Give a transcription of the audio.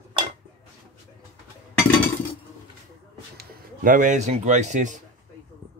No airs and graces.